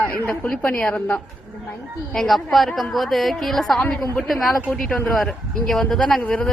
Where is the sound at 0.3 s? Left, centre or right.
Centre.